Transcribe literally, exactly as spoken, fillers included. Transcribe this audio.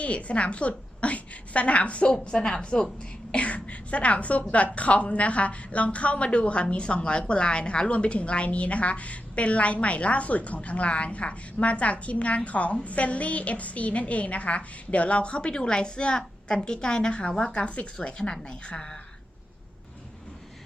สนามสุดเอ้ยสนามสุบสนามสุบ สนามสุบ .com นะคะ ลองเข้ามาดูค่ะ มี สองร้อย กว่าลายนะคะ รวมไปถึงลายนี้นะคะ เป็นลายใหม่ล่าสุดของทางร้านค่ะ มาจากทีมงานของ Friendly เอฟ ซี นั่นเองนะคะ เดี๋ยวเราเข้าไปดูลายเสื้อกันใกล้ๆนะคะ ว่ากราฟิกสวยขนาดไหนค่ะ